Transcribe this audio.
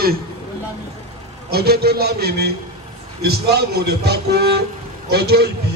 Ọjọ́ tó lámì ni Islam ò lè tako ọjọ́ ìbí.